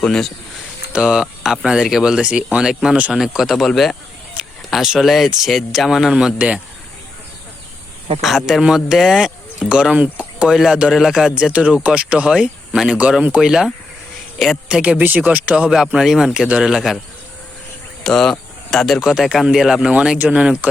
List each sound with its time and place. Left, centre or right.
0.0 s speech: centre
0.9 s speech: centre
4.4 s a sound: centre
4.7 s speech: centre
6.1 s speech: centre
8.2 s speech: centre
9.6 s speech: centre
14.3 s speech: centre
14.7 s speech: centre
15.5 s speech: centre
18.0 s speech: centre
18.9 s speech: centre